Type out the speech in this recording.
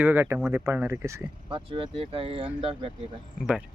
गटामध्ये पळणार आहे कसं काय? पाचव्यात एक आहे आणि दहाव्यात एक आहे. बर.